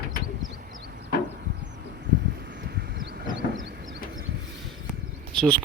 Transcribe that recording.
చూసుకో.